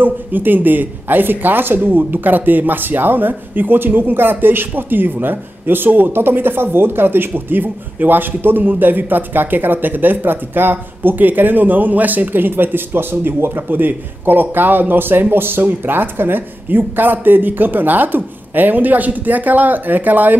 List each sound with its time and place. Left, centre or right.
0.0 s speech: right